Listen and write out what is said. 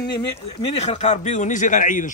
Min ixleq Ṛebbi, wenni zi ɣa nɛeyyed.